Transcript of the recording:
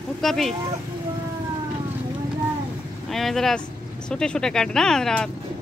حقہ پی۔ ایویں ذرا سوٹے شوٹے کڈھ نا ذرا۔